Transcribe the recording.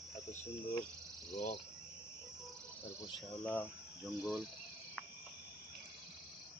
এত সুন্দর রক, তারপর শ্যাওলা জঙ্গল।